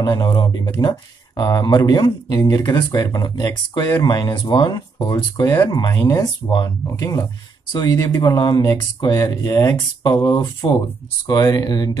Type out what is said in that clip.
பண்ணால் என்ன வரும் அப்படின்னு பார்த்தீங்கன்னா, மறுபடியும் இங்கே இருக்கிறத ஸ்கொயர் பண்ணும். X square minus one whole square minus one, ஓகேங்களா? ஸோ இது எப்படி பண்ணலாம்? X square, x power four square into.